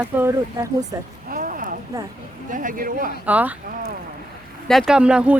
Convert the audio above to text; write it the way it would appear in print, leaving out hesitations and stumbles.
Förut, det huset. Ah, Där. Det här gråa? Ja. Det gamla huset.